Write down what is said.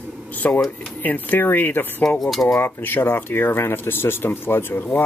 So in theory, the float will go up and shut off the air vent if the system floods with water.